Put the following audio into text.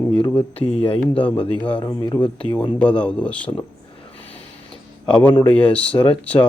25ஆம் அதிகாரம் 29வது வசனம். அவனுடைய சிறைச்சாலை.